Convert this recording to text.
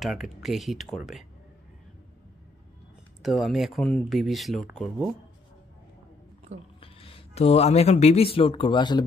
টার্গেটকে hit করবে। তো আমি এখন বিবিস লোড করব। তো আমি এখন বিবিস লোড করবো। আসলে।